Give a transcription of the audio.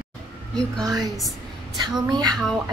You guys, tell me how I